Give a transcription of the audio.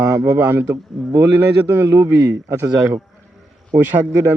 বাবা আমি তো বলি নাই যে তুমি লুবি। আচ্ছা যাই হোক, ওই শাক দুইটা।